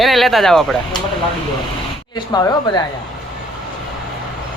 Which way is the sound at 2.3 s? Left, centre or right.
Centre.